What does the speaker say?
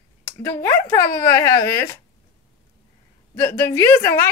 The one problem I have is the views and likes.